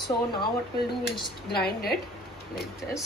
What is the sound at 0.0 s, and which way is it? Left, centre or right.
Speech, centre.